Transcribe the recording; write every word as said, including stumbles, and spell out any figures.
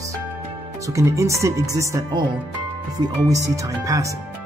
So can an instant exist at all if we always see time passing?